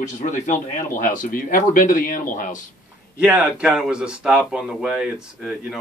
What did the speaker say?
Which is where they filmed Animal House. Have you ever been to the Animal House? Yeah, it kind of was a stop on the way. It's, you know,